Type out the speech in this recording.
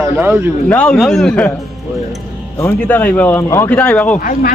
নাউজুবিল্লাহ। এখন কিতা খাইবা? ও, কিতা খাইবা কও?